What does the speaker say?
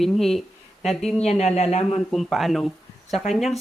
Binhi na di niya nalalaman kung paano. Sa kanyang